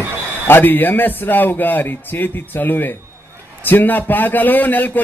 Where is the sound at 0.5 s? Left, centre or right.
Left.